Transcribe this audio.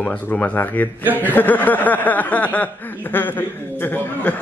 Masuk rumah sakit.